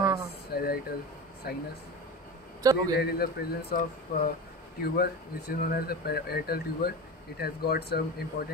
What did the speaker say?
Sagittal sinus. There is a presence of tuber which is known as the parietal tuber. It has got some important.